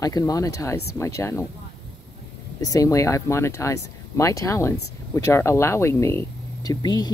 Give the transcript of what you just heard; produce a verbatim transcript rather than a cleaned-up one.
I can monetize my channel the same way I've monetized my talents, which are allowing me to be here.